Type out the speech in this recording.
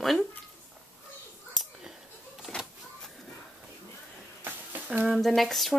One. The next one.